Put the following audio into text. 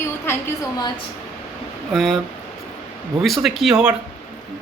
Thank you so much. ভবিষ্যতে কি হওয়ার?